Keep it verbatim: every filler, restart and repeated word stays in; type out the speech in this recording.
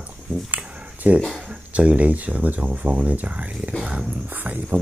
咁即係最理想嘅狀況咧，就係唔肥。不。